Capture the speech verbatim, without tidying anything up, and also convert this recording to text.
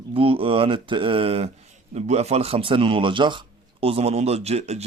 Bu e, hani te, e, bu efal hamse nun olacak. O zaman onda.